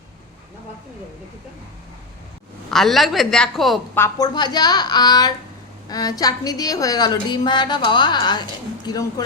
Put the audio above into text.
আর লাগবে? দেখো পাঁপড় ভাজা আর চাটনি দিয়ে হয়ে গেল। ডিম ভাজাটা বাবা কিরম করে।